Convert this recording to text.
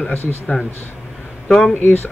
Assistance. Tom is